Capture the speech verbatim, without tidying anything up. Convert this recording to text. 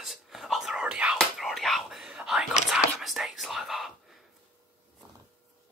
Oh, they're already out. They're already out. I ain't got time for mistakes like that.